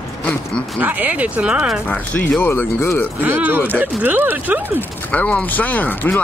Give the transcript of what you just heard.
I added to mine. I see yours looking good. You got yours. It's good too. That's what I'm saying. You know,